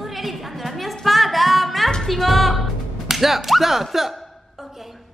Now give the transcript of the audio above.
Sto realizzando la mia spada, un attimo. No, no, no. Ok.